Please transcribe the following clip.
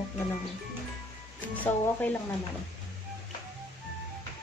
Ganun. So, okay lang naman.